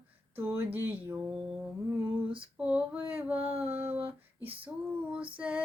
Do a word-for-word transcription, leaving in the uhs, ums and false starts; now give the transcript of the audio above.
Тоді йому сповивала: Ісусе.